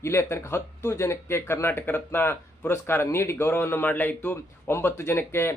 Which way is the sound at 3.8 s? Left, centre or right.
Left.